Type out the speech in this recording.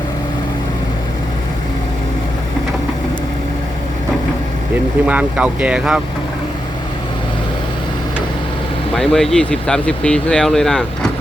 เป็นทีมงานเก่าแก่ครับ สมัยเมื่อ 20-30 ปีที่แล้วเลยนะ